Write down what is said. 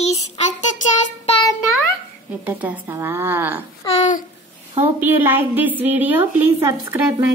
అట్ట చేస్తానా? ఎట్ట చేస్తావా? Hope you like this video. Please subscribe my